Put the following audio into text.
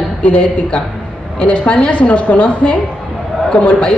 Y de ética. En España se nos conoce como el país